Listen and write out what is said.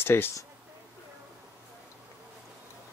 Taste.